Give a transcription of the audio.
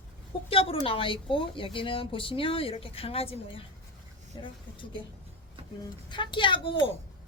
혹겹으로 나와 있고 여기는 보시면 이렇게 강아지 모양 이렇게 두 개. 카키하고.